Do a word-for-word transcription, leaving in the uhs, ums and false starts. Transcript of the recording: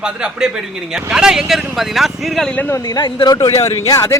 பார்த்துட்டு அப்படியே போயிடுவீங்க நீங்க. கடை எங்க இருக்குன்னு பாத்தீங்கன்னா சீர்காழில இருந்து வந்தீங்கன்னா இந்த ரோட்டு வழியா வருவீங்க. அதே.